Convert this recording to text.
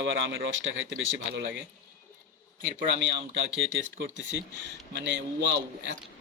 আবার আমের রসটা খাইতে বেশি ভালো লাগে। এরপর আমি আমটা খেয়ে টেস্ট করতেছি, মানে ওয়াও, এত।